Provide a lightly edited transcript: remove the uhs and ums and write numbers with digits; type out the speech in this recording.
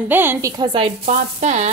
And then because I bought that,